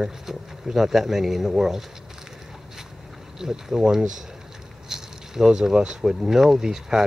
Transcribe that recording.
There's not that many in the world, but the ones, those of us would know these patterns.